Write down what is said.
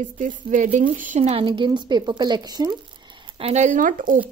Is this Wedding Shenanigans paper collection, and I'll not open.